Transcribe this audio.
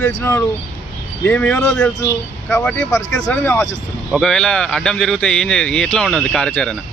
తెలిసినవాడు, మేమేమో తెలుసు కాబట్టి పరిష్కరిస్తాడని మేము ఆశిస్తున్నాం. ఒకవేళ అడ్డం తిరిగితే ఎట్లా ఉండదు కార్యాచరణ?